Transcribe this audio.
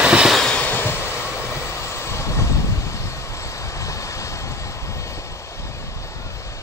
(no speech)